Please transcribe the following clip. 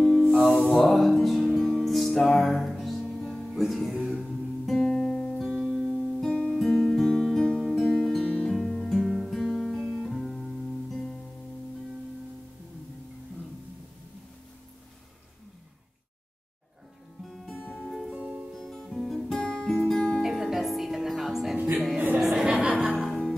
I'll watch the stars with you. I have the best seat in the house, I have to say.